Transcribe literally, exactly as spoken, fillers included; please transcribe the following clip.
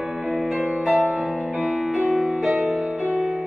(no speech)